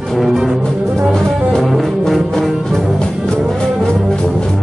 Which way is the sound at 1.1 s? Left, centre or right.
Centre.